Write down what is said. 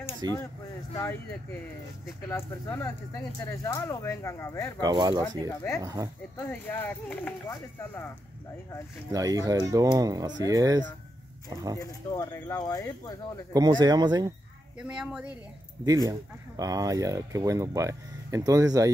Sí. Entonces, pues está ahí de que las personas que estén interesadas lo vengan a ver. Cabal, así es. A ver. Ajá. Entonces ya aquí igual está la hija del señor. La hija del don, así es. Ajá. Tiene todo arreglado ahí, pues. ¿Cómo se llama, señor? Yo me llamo Dilia. Dilian. Ajá. Ah, ya, qué bueno, vaya. Entonces ahí.